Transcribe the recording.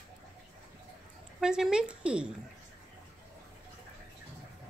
Where's your Mickey?